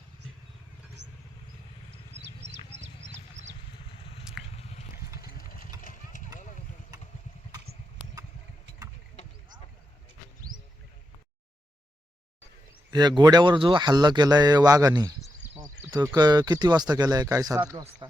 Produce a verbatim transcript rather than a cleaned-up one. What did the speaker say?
हे घोड्यावर जो हल्ला केलाय वाघाने, तर क किती वाजता केलाय, काय साध? सात वाजता.